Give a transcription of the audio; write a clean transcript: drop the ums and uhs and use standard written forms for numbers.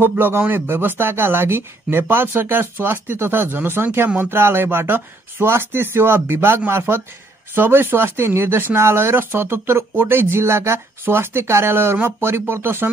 खोप लगाउने व्यवस्थाका लागि नेपाल सरकार स्वास्थ्य तथा जनसंख्या मन्त्रालयबाट स्वास्थ्य सेवा विभाग मार्फत सबै स्वास्थ्य निर्देशनालय र 77वटै जिल्लाका स्वास्थ्य कार्यालयहरूमा परिपत्र।